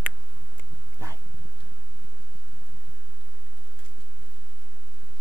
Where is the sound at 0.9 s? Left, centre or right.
Left.